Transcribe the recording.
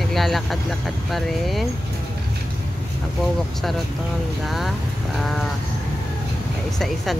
Naglalakad-lakad pa rin. Nagwo-walk sa rotonda. Pa isa-isa.